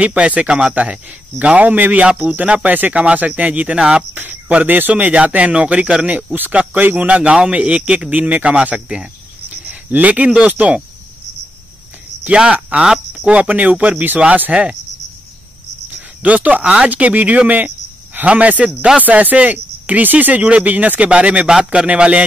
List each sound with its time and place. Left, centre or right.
0.0 s a man's voice: right
1.4 s a man's voice: right
4.1 s a man's voice: right
7.2 s a man's voice: centre
8.7 s speech: centre
9.7 s a man's voice: right
12.3 s a man's voice: right
12.8 s speech: centre
13.3 s a man's voice: right
15.9 s a man's voice: right